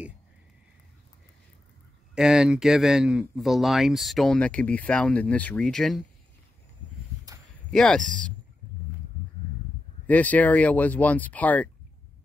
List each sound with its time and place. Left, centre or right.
2.1 s speech: centre
7.7 s speech: centre
10.0 s speech: centre